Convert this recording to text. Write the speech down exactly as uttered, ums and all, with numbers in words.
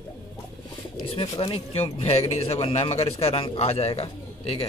इसमें पता नहीं क्यों बैगनी जैसा बनना है, मगर इसका रंग आ जाएगा, ठीक है।